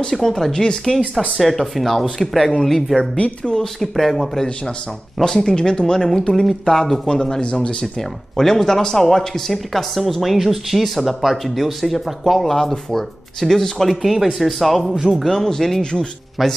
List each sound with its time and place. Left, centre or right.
0.1 s speech: centre
1.4 s speech: centre
3.0 s a woman's voice: left
3.9 s speech: centre
5.2 s speech: centre
15.8 s a woman's voice: left